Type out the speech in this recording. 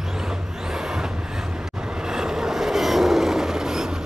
(no speech)